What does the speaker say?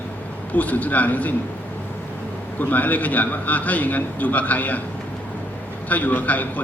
ผู้สืบสันดานทั้งสิ้น กฎหมายเลยขยายว่าถ้าอย่างนั้นอยู่กับใครอ่ะ ถ้าอยู่กับใครคน